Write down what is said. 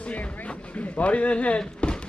Body then head.